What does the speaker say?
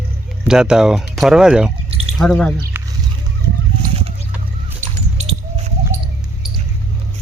જાતા હો, ફરવા જાઓ? ફરવા જાવ.